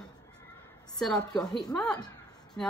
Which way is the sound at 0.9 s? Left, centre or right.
Centre.